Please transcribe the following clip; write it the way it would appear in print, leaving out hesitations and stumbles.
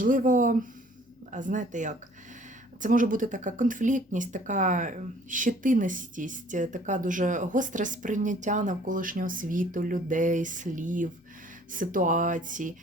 Можливо, знаєте як, це може бути така конфліктність, така щетинистість, така дуже гостре сприйняття навколишнього світу, людей, слів, ситуацій.